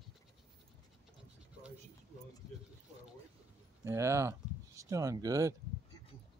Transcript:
I'm surprised she's willing to get this far away from you. Yeah, she's doing good.